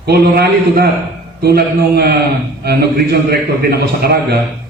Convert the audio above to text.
Corollary to that, tulad nung nag-regional director din ako sa Caraga,